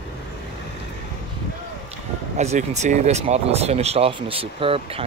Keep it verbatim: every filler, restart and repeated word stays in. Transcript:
As you can see, this model is finished off in a superb